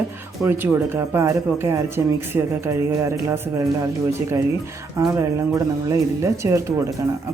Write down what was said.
ഒഴിച്ചു കൊടുക്കുക. അപ്പോൾ അരപ്പൊക്കെ അരച്ച് മിക്സിയൊക്കെ കഴുകി ഒരു അര ഗ്ലാസ് വെള്ളം അതിലൊഴിച്ച് കഴുകി ആ വെള്ളം കൂടെ നമ്മൾ ഇതിൽ ചേർത്ത് കൊടുക്കണം.